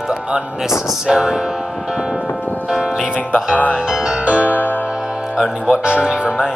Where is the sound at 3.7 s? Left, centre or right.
Centre.